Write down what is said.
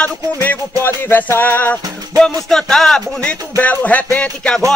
Comigo pode versar. Vamos cantar bonito, um belo repente que agora.